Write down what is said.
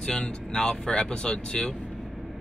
Tuned now for episode 2.